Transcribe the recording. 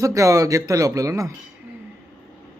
घेता आलं आपल्याला ना.